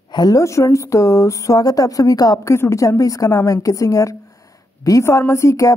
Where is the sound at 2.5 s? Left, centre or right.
Left.